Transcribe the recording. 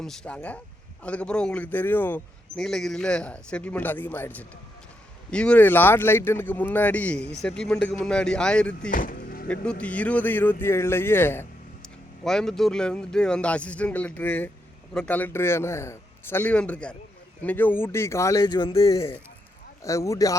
ஆரம்பிச்சிட்டாங்க. அதுக்கப்புறம் உங்களுக்கு தெரியும், நீலகிரியில் செட்டில்மெண்ட் அதிகமாகிடுச்சிட்டு. இவர் லார்ட் லைட்டனுக்கு முன்னாடி, செட்டில்மெண்ட்டுக்கு முன்னாடி 1820-27 கோயம்புத்தூரில் இருந்துட்டு வந்த அசிஸ்டன்ட் கலெக்டரு, அப்புறம் கலெக்டருயான சல்லிவன் இருக்கார். இன்றைக்கும் ஊட்டி காலேஜ் வந்து ஊட்டி.